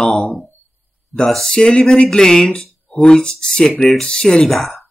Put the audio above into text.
Now, the salivary glands which secrete saliva.